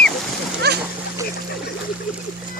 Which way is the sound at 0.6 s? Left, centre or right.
Right.